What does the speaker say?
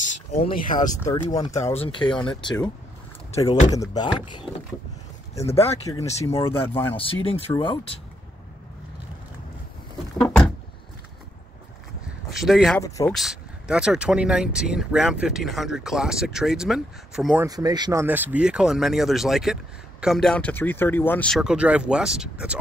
Only has 31,000 K on it too. Take a look in the back. In the back, you're going to see more of that vinyl seating throughout. So there you have it, folks. That's our 2019 Ram 1500 Classic Tradesman. For more information on this vehicle and many others like it, come down to 331 Circle Drive West. That's